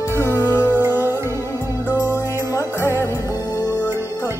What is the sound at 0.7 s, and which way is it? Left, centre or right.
Music, right.